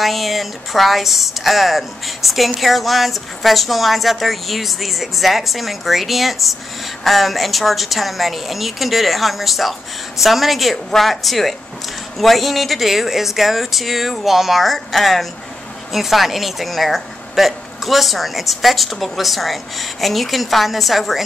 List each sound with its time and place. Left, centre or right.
0.0 s speech: centre